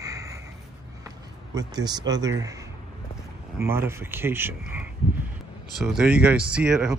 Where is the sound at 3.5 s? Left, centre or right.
Centre.